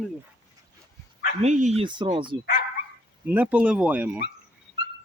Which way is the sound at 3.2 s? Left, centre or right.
Centre.